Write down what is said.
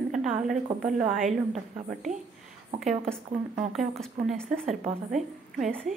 ఎందుకంటే ఆల్రెడీ కొబ్బరిలో ఆయిల్ ఉంటుంది కాబట్టి ఒకే ఒక స్పూన్ వేస్తే సరిపోతుంది. వేసి.